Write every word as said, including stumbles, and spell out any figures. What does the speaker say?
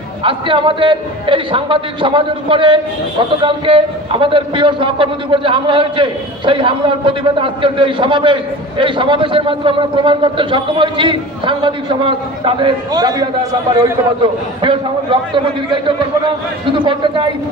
আজকে আমাদের এই সাংবাদিক সমাজের উপরে গতকালকে আমাদের প্রিয় সহকর্মীদের উপর যে হামলা হয়েছে, সেই হামলার প্রতিবাদে আজকের যে এই সমাবেশ, এই সমাবেশের মাধ্যমে আমরা প্রমাণ করতে সক্ষম হয়েছি সাংবাদিক সমাজ তাদের দাবি আদায়ের ব্যাপারে ঐক্যবদ্ধ। প্রিয় সমাজ, বক্তব্য দীর্ঘায়িত করবো না, শুধু বলতে চাই।